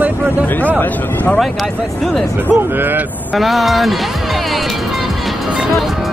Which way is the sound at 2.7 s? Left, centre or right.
Right.